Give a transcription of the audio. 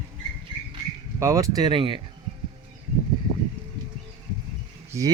Power steering.